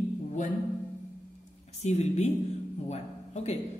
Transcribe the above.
1, C will be 1. Okay.